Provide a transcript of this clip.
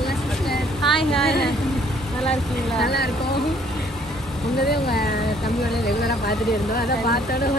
Hi hi, நல்லா இருக்கீங்களா? நல்லா இருக்கும். உங்கதே உங்க தம்பியோட ரெகுலராக பார்த்துட்டே இருந்தோம். அதான் பார்த்தோட.